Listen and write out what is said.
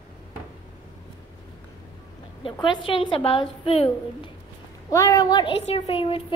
The questions about food. Lara, what is your favorite food?